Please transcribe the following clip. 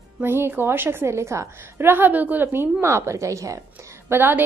वहीं एक और शख्स ने लिखा, राहा बिल्कुल अपनी मां पर गई है। बता दें।